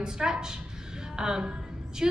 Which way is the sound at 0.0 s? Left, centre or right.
Centre.